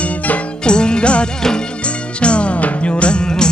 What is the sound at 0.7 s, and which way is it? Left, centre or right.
Music, left.